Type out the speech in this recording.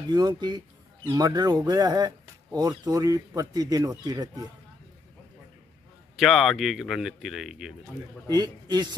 की मर्डर हो गया है और चोरी प्रतिदिन होती रहती है। क्या आगे रणनीति रहेगी? इस?